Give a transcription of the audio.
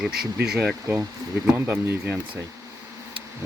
Przybliżę, jak to wygląda mniej więcej.